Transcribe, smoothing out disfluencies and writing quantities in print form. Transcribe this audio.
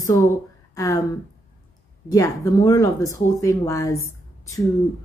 So, yeah, the moral of this whole thing was to